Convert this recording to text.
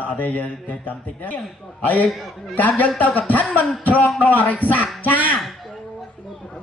អត់ទេយើងចាំតិចណាហើយការយើងទៅកឋិនមិនឆ្លងដល់អរិយស័ក ចា។